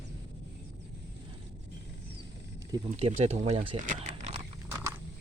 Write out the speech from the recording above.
ที่ผมเตรียมใส่ถุงมาอย่างเสีย